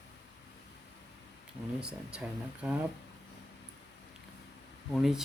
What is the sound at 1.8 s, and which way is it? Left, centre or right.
Speech, centre.